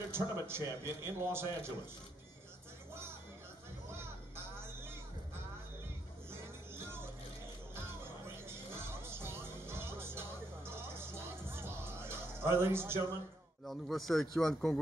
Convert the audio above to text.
Tournament champion in Los Angeles. All right, ladies and gentlemen. Alors nous voici avec Johan Congo.